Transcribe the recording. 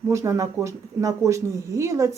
Можна на кожній гілоці.